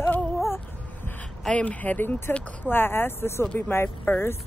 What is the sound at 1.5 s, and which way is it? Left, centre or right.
Speech, centre.